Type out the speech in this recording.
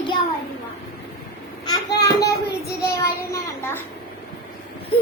വരുവാ. ആക്രാന്റെ പിടിച്ചിട്ട് വരുന്ന കണ്ടോ?